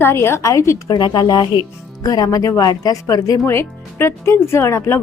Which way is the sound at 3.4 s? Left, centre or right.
Left.